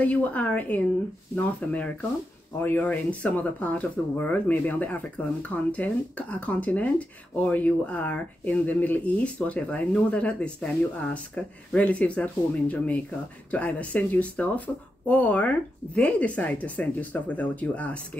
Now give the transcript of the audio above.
You are in North America, or you're in some other part of the world, maybe on the African continent, or you are in the Middle East, whatever. I know that at this time you ask relatives at home in Jamaica to either send you stuff or they decide to send you stuff without you asking.